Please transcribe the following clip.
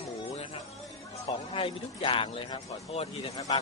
หมูนะครับ ของไทยมีทุกอย่างเลยครับ ขอโทษทีนะครับบาง